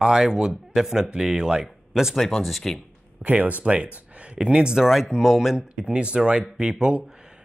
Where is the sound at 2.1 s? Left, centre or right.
Centre.